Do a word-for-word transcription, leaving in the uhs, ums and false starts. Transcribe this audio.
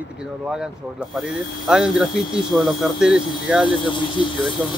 Que no lo hagan sobre las paredes. Hagan graffiti sobre los carteles ilegales del municipio. Eso es.